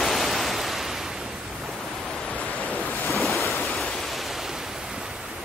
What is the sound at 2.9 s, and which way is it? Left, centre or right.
Waves, left.